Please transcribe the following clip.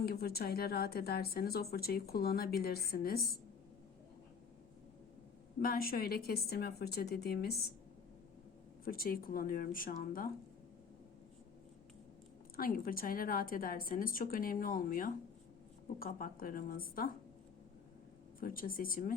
Hangi fırçayla rahat ederseniz o fırçayı kullanabilirsiniz. Ben şöyle kestirme fırça dediğimiz fırçayı kullanıyorum şu anda. Hangi fırçayla rahat ederseniz çok önemli olmuyor bu kapaklarımızda fırça seçimi.